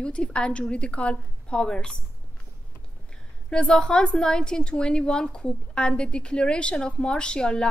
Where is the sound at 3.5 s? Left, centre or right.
Centre.